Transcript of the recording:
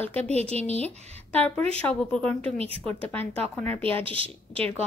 হালকা ভেজে নিয়ে তারপরে সব উপকরণটা মিক্স করতে পারেন, তখন আর পেঁয়াজের।